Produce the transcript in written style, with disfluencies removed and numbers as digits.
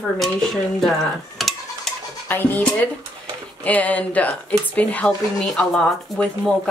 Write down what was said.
Information that I needed, and it's been helping me a lot with Mocha.